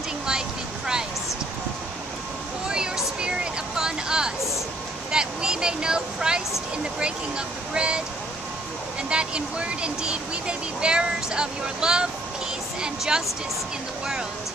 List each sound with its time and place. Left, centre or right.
3.2 s a sound: centre
5.1 s speech: centre
9.1 s a woman's voice: right